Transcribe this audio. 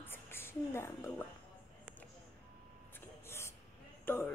Section down below. Let's get started.